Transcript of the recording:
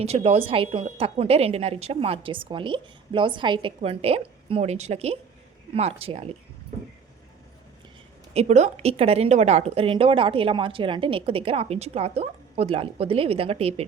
ఇంచులు blouse height తక్కువ ఉంటే 2.5 ఇంచులకు మార్క్ చేసుకోవాలి. బ్లౌజ్ హైట్ ఎక్కువ ఉంటే 3 ఇంచులకి మార్క్ చేయాలి. ఇప్పుడు ఇక్కడ రెండవ డాటు ఎలా మార్క్ చేయాలంటే నెక్ దగ్గర half inch cloth వదలాలి. వదిలే విధంగా టేప్.